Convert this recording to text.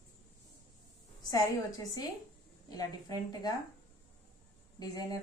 శారీ వచ్చేసి ఇలా డిఫరెంట్గా డిజైనర్.